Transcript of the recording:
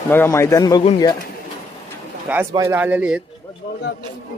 बघा, मैदान बघून घ्या. खास बायला आलेली आहेत.